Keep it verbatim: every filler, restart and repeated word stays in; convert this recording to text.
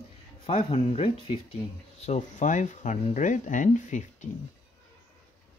five hundred fifteen. So five hundred and fifteen.